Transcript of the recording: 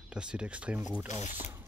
Das sieht extrem gut aus.